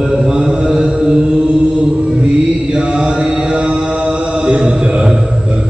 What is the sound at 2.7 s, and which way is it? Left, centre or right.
Mantra, right.